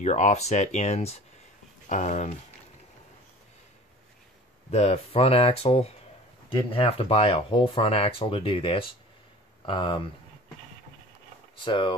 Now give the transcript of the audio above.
Your offset ends. The front axle, didn't have to buy a whole front axle to do this. So